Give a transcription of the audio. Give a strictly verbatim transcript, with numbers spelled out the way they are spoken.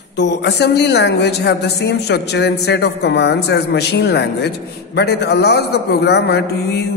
तो assembly language have the same structure and set of commands as machine language, but it allows the programmer to